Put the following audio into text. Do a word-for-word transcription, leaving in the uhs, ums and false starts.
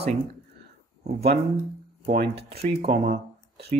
One point three comma three.